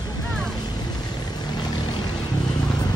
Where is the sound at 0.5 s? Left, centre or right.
Centre.